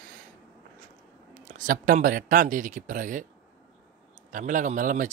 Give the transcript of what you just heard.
September 8ஆம் தேதிக்கு பிறகு தமிழக முதலமைச்சர்.